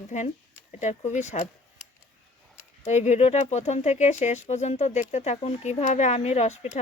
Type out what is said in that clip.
দেখবেন, এটা খুবই স্বাদ। তো এই ভিডিওটা প্রথম থেকে শেষ পর্যন্ত দেখতে থাকুন কিভাবে আমি রসপিঠা।